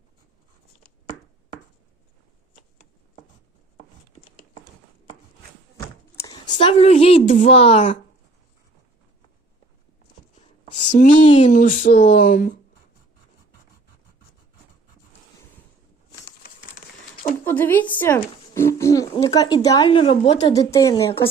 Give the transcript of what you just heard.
Ставлю їй 2. З мінусом. От подивіться, яка ідеальна робота дитини, яка.